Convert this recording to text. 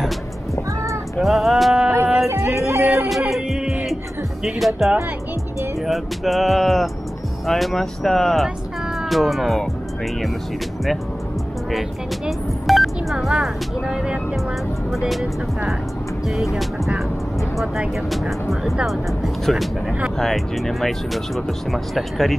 あー、10年ぶり。元気だった？はい、元気です。やったー。会えました。今日のメイン MC ですね。ひかりです。今はいろいろやってます。モデルとか女優業とかリポーター業とか、まあ、歌を歌ったりとか。そうでしたね。はい、10年前一緒にお仕事してましたひかり。